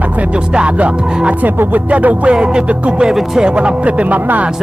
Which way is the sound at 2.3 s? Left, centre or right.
Right.